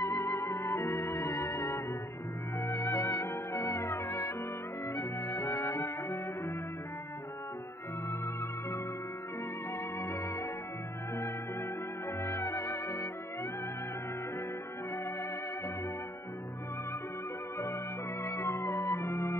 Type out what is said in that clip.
(no speech)